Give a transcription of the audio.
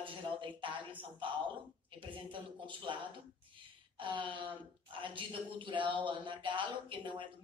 Geral da Itália em São Paulo, representando o consulado. A Dida Cultural Ana Galo, que não é do